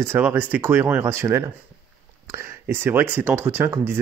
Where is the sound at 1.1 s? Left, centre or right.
Right.